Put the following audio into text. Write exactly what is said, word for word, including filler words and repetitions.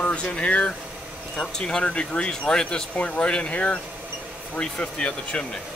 In here, thirteen hundred degrees right at this point, right in here, three fifty at the chimney.